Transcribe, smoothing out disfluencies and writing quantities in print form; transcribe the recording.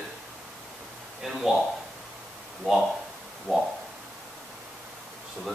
And walk, walk, walk. So let's